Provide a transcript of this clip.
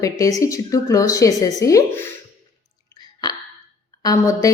పెట్టేసి చుట్టూ క్లోజ్ చేసేసి ఆ ముద్ద.